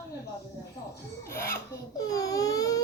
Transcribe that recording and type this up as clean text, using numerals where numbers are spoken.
받으면서.